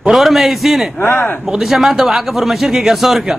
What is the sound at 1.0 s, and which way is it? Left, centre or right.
Speech, left.